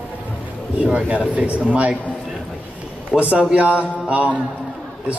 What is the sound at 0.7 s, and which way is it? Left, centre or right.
A man's voice, right.